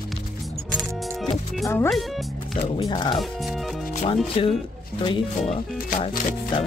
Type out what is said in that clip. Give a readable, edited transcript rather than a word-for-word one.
All right, so we have 1, 2, 3, 4, 5, 6, 7.